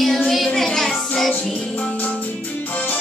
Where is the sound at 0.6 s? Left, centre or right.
Centre.